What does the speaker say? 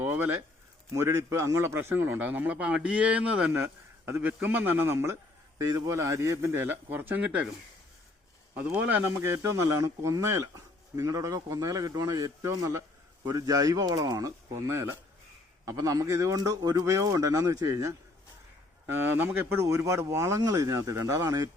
കോവലെ മുരടിപ്പ് അങ്ങനെയുള്ള പ്രശ്നങ്ങളുണ്ടാകും. നമ്മളപ്പോൾ അടിയേന്ന് തന്നെ അത് വെക്കുമ്പം തന്നെ നമ്മൾ ഇതുപോലെ അരിയേപ്പിന്റെ ഇല കുറച്ചങ്ങിട്ടേക്കണം. അതുപോലെ തന്നെ നമുക്ക് ഏറ്റവും നല്ലതാണ് കൊന്നയില. നിങ്ങളുടെ അവിടെയൊക്കെ കൊന്നയില കിട്ടുവാണെങ്കിൽ ഏറ്റവും നല്ല ഒരു ജൈവവളമാണ് കൊന്നയില. അപ്പം നമുക്കിതുകൊണ്ട് ഒരു ഉപയോഗമുണ്ട്. എന്നാന്ന് വെച്ച് കഴിഞ്ഞാൽ നമുക്കെപ്പോഴും ഒരുപാട് വളങ്ങൾ ഇതിനകത്ത് ഇടേണ്ട. അതാണ്.